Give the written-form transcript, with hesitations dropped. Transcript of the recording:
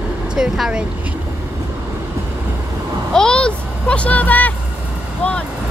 To a carriage. Us! Crossover! 1.